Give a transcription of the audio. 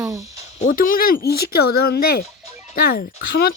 오, 통조림 20개 얻었는데, 일단, 가마.